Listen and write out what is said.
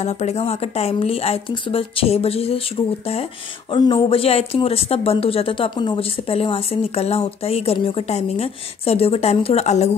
पड़ेगा। वहाँ का timely I think सुबह 6 बजे से शुरू होता है और 9 बजे I think वो रास्ता बंद हो जाता है, तो आपको 9 बजे से पहले वहाँ से निकलना होता है। ये गर्मियों का टाइमिंग है, सर्दियों का टाइमिंग थोड़ा अलग।